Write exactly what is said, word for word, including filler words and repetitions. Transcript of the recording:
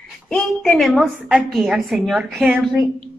Y tenemos aquí al señor Henry.